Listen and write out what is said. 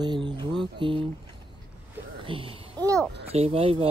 Walking. No. Say bye-bye.